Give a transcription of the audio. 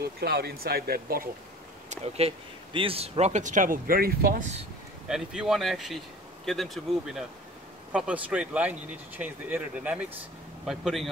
Cloud inside that bottle. Okay, these rockets travel very fast, and if you want to actually get them to move in a proper straight line, you need to change the aerodynamics by putting